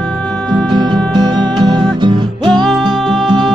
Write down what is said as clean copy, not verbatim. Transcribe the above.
Oh.